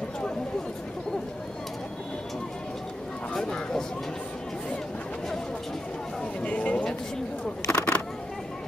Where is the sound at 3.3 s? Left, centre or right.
Centre.